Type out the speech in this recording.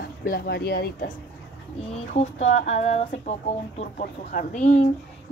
Las variegaditas. Y justo ha dado hace poco un tour por su jardín.